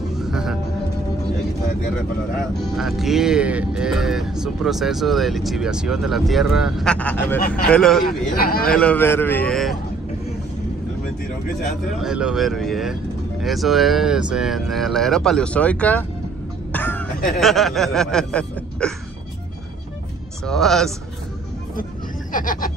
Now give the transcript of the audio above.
Y aquí está la tierra colorada. Aquí es un proceso de lixiviación de la tierra. Me lo verbié. El mentirón que echaste, ¿no? Me lo verbié. Eso es en la era paleozoica. Soas.